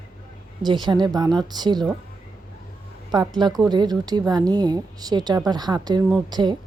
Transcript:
যেখানে বানাচ্ছিল, পাতলা করে রুটি বানিয়ে সেটা আবার হাতের মধ্যে।